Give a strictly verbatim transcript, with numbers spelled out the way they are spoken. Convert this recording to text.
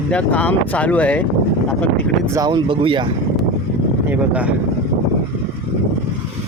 सध्या काम चालू आहे, आपण तिकडे जाऊन बघूया. हे बघा.